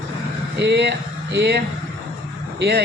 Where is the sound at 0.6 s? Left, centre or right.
Right.